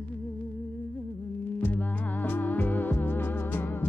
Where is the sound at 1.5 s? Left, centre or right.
Left.